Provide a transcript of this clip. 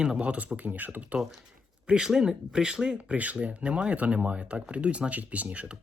Набагато спокійніше. Тобто прийшли, прийшли, прийшли, немає, то немає. Так, прийдуть, значить, пізніше. Тобто